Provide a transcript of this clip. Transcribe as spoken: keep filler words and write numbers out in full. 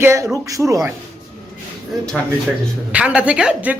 রোগ শুরু হয়? এই ঠান্ডি থেকে শুরু। ঠান্ডা থেকে যে।